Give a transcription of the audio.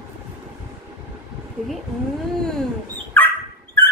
দেখি।